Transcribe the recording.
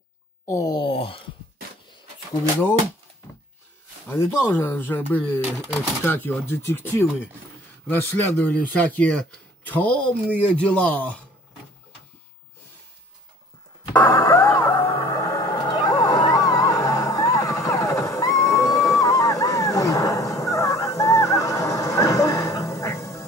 О, Скуби-Ду. Они тоже же были, эти, как его, детективы. Расследовали всякие темные дела. Ой.